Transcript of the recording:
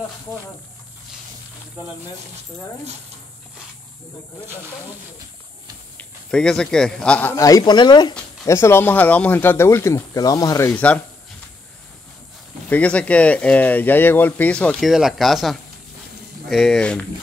Las cosas. Aquí está la almendra. ¿Ya ven? Fíjese que ahí ponelo, Ese lo vamos a entrar de último, que lo vamos a revisar. Fíjese que ya llegó el piso aquí de la casa.